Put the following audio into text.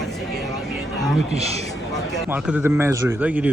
Müthiş. Mercato di Mezzo'ya da giriyor.